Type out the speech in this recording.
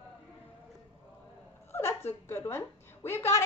Oh, that's a good one. We've got